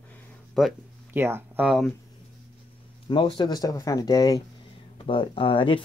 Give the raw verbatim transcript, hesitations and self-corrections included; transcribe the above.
But yeah, um, most of the stuff I found today, but uh, I did.